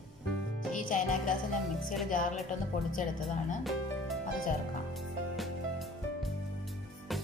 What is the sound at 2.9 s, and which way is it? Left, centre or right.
Speech, left.